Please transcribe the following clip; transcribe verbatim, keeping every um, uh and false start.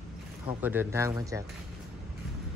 เราก็เดินทางมาจาก